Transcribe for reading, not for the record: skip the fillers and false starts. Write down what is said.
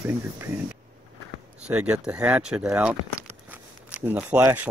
Finger pinch. So I get the hatchet out, then the flashlight.